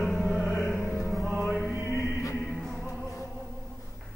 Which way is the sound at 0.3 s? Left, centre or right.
Centre.